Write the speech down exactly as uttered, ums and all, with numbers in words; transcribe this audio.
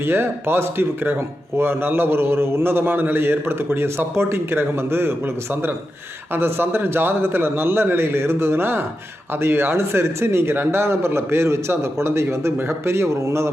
Positive கிரகம், நல்ல ஒரு ஒரு உன்னதமான நிலையை ஏற்படுத்தக்கூடிய சப்போர்ட்டிங் கிரகம் வந்து உங்களுக்கு சந்திரன். அந்த சந்திரன் ஜாதகத்தில் நல்ல நிலையில் இருந்ததுன்னா அதை அனுசரித்து நீங்கள் ரெண்டாம் நம்பரில் பேர் வச்சு அந்த குழந்தைக்கு வந்து மிகப்பெரிய ஒரு உன்னத.